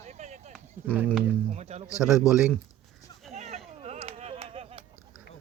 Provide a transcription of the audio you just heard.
સરસ બોલિંગ.